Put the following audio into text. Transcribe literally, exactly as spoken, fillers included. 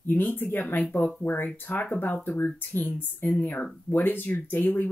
You need to get my book where I talk about the routines in there. What is your daily